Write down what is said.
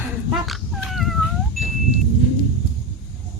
Mantap.